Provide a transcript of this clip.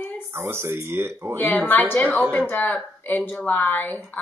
I would say yeah. Yeah, my gym opened up in July.